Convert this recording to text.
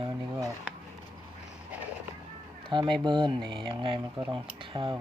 นี่ก็ ถ้าไม่เบิร์นนี่ยังไงมันก็ต้องเข้า